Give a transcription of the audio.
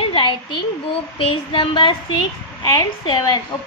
Writing book page number 6 and 7.